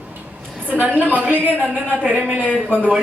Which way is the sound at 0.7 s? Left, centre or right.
Right.